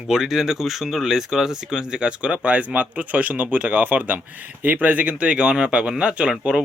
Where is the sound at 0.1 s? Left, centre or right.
Centre.